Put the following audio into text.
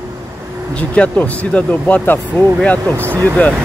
De que a torcida do Botafogo é a torcida